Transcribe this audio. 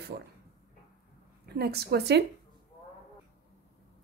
4. Next question.